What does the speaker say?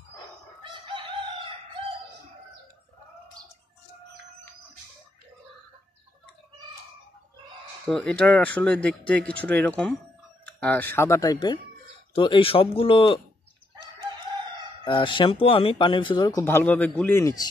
তো এটা আসলে দেখতে কিছুটা এরকম সাদা টাইপের। তো এই সবগুলো শ্যাম্পু আমি পানির ভিতরে খুব ভালোভাবে গুলিয়ে নিচ্ছি।